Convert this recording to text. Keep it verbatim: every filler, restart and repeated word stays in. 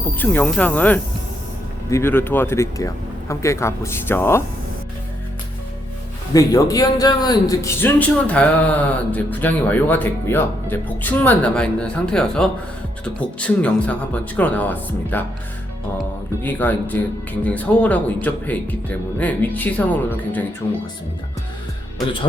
복층 영상을 리뷰를 도와드릴게요. 함께 가보시죠. 네, 여기 현장은 이제 기준층은 다 이제 분양이 완료가 됐고요. 이제 복층만 남아있는 상태여서 저도 복층 영상 한번 찍으러 나왔습니다. 어, 여기가 이제 굉장히 서울하고 인접해 있기 때문에 위치상으로는 굉장히 좋은 것 같습니다. 먼저.